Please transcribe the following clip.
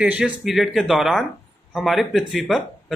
Cretaceous period के दौरान हमारे पृथ्वी पर।